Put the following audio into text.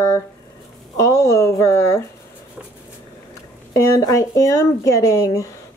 All over. And I am getting